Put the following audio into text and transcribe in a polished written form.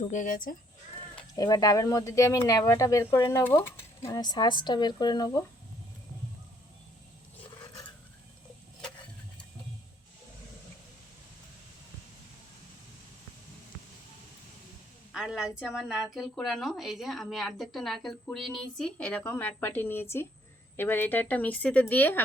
ঢুকে গেছে। এবার ডাবের মধ্যে দিয়ে আমি নেবাটা বের করে নেব, মানে শাঁসটা বের করে নেব। আর লাগছে আমার নারকেল কোড়ানো। এই যে আমি অর্ধেকটা নারকেল কুড়িয়ে নিয়েছি, এরকম এক বাটি নিয়েছি। এবার এটা একটা মিক্সিতে দিয়ে।